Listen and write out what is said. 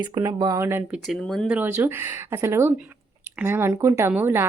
తీసుకున్న బాగుండు అనిపించింది. ముందు రోజు అసలు మనం అనుకుంటాము.